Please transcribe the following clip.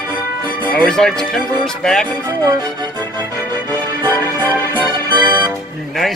I always like to converse back and forth. Nice.